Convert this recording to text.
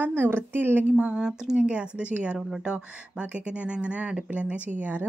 നിവൃത്തിയില്ലെങ്കിൽ മാത്രം ഞാൻ ഗ്യാസിൽ ചെയ്യാറുള്ളൂ കേട്ടോ. ബാക്കിയൊക്കെ ഞാൻ അങ്ങനെ അടുപ്പിൽ തന്നെ ചെയ്യാറ്.